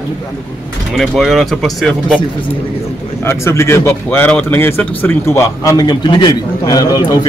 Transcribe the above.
Mu ne boo yoroon sa pësteefu bopp ak sa liggéey bopp, waaye rawatina ngay sëtu Serigne Touba ànd ak ñoom ci liggéey bi, nee na loolu taw.